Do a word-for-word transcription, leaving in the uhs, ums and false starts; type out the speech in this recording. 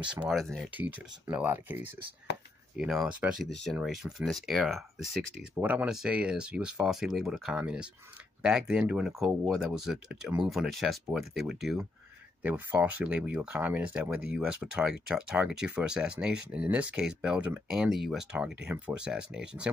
Smarter than their teachers in a lot of cases, you know, especially this generation from this era, the sixties. But what I want to say is he was falsely labeled a communist. Back then, during the Cold War, that was a, a move on the chessboard that they would do. They would falsely label you a communist. That way the U S would target, target you for assassination. And in this case, Belgium and the U S targeted him for assassination.